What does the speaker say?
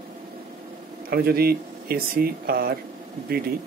আমি যদি এসি আর বিডি।